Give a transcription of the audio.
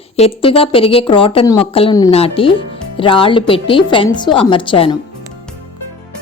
ఎత్తుగా పెరిగే క్రోటన్ మొక్కలను నాటి రాళ్లు పెట్టి ఫెన్స్ అమర్చాను.